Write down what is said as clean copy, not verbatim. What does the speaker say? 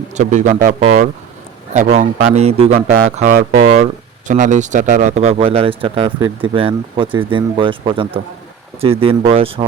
24 ঘন্টা পর এবং পানি 2 ঘন্টা খাওয়ার পর। সোনালি স্টার্টার অথবা broiler starter feed দিবেন 25 দিন বয়স পর্যন্ত। 25 দিন বয়স।